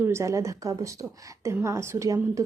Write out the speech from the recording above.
तुळजाला धक्का बसतो. तेव्हा सूर्या म्हणतो.